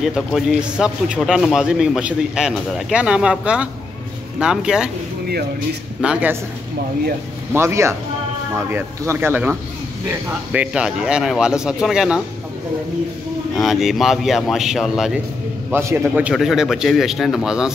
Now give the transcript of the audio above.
یہ تکو جی، سب تو چھوٹا نمازی میکی مسجد اے نظر ہے۔ کیا نام ہے آپ کا؟ نام کیا ہے؟ نام کیا ہے؟ معاویہ۔ معاویہ۔ معاویہ۔ تساں کیا لگنا؟ بیٹا۔ بیٹا جی، اے نا والد صاحب، تساں کیا نام؟ عبدالحمید۔ ہاں جی، معاویہ، ماشاءاللہ جی۔ بس یہ تکو چھوٹے چھوٹے بچے بھی اچھنے نمازاں۔